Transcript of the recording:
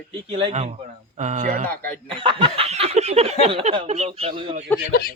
ટીકી લાગી પણ આમ. શેડા કાઢ નાખી. બ્લોગ ચાલુ છે.